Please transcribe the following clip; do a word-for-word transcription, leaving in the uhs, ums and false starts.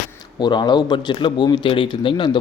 ஒரு அளவு பட்ஜெட்டில் பூமி தேடிட்டு இருந்தீங்கன்னா இந்த.